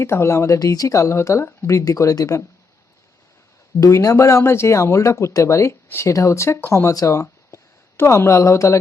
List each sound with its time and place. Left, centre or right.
0.0 s speech: left
3.8 s speech: left
6.9 s speech: left